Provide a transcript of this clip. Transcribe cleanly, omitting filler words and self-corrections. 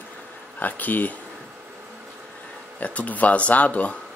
Aqui é tudo vazado, ó.